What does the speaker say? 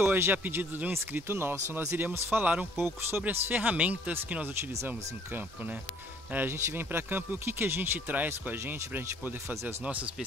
Hoje, a pedido de um inscrito nosso, nós iremos falar um pouco sobre as ferramentas que nós utilizamos em campo, né? A gente vem para campo e o que que a gente traz com a gente para a gente poder fazer as nossas pesquisas.